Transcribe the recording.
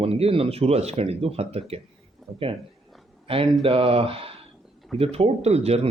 1ಗೆ ನಾನು ಶುರು ಹಚ್ಕೊಂಡಿದ್ದು 10ಕ್ಕೆ. Okay, and ಇದು ಟೋಟಲ್ ಜರ್ನಿ.